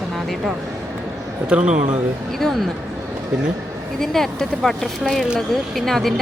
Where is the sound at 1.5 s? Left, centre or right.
Centre.